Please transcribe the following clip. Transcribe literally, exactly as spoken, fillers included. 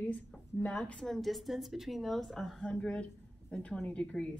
Maximum distance between those, a hundred and twenty degrees.